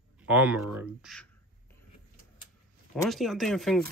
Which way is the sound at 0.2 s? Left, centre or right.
Centre.